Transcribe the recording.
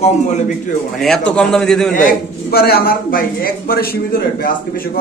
কম মূল্যে বিক্রি হবে। মানে এত কম দামে দিয়ে দেবেন ভাই? একবারে আমার ভাই একবারে সীমিত রেট ভাই, আজকে বেশি।